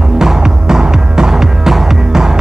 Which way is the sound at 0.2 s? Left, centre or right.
Centre.